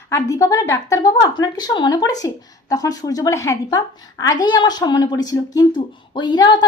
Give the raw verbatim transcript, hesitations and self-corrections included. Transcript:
আর দীপা বলে, ডাক্তারবাবু, আপনার কি সব মনে পড়েছে? তখন সূর্য বলে, হ্যাঁ দীপা, আগেই আমার সব মনে পড়েছিল, কিন্তু ওই ইরাবত।